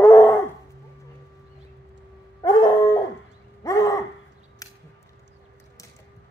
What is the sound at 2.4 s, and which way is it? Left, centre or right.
Dog, centre.